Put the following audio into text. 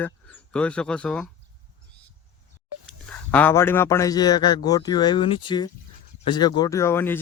જોઈ શકો છો. આ વાડીમાં પણ હજી કાંઈ ગોટિયું આવ્યું નથી, હજી ગોટિયું આવવાની.